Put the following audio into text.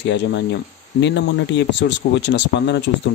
యాజమాన్యం. నిన్న మొన్నటి ఎపిసోడ్స్కు వచ్చిన స్పందన చూస్తుంటే.